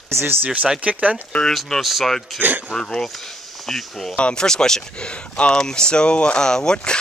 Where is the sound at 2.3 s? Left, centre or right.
Right.